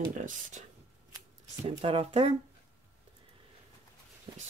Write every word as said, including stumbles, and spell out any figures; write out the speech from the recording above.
And just stamp that off there. Just